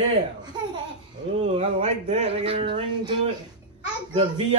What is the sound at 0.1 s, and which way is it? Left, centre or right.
Speech, centre.